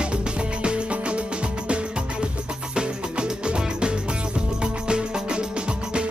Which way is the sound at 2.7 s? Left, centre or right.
Centre.